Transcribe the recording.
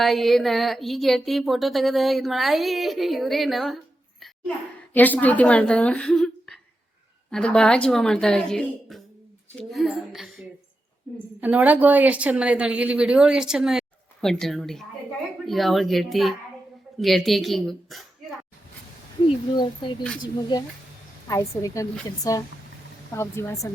ಏನ ಈಗ ಗೆಳತಿ ಫೋಟೋ ತೆಗೆದ ಇದು ಮಾಡ. ಐ ಇವ್ರೇನು ಎಷ್ಟು ಪ್ರೀತಿ ಮಾಡ್ತಾರ, ಅದಕ್ಕೆ ಭಾಳ ಜೀವ ಮಾಡ್ತಾಳೆ ಆಕಿ. ನೋಡಕ್ ಎಷ್ಟು ಚಂದ ಬಂದೈತೆ ನೋಡಿ. ಇಲ್ಲಿ ವಿಡಿಯೋ ಎಷ್ಟು ಚಂದ ಹೊಂಟಾಳ ನೋಡಿ. ಈಗ ಅವಳ ಗೆಳತಿ ಗೆಳತಿ ಆಕಿ. ಇಬ್ರು ಬರ್ತಾ ಇದೀವಿ ಜಿಮ್ಗೆ. ಆಯ್ತು, ಸೂರ್ಯಕಾಂತ್ ಕೆಲಸ ಪಾಪ ಜೀವ.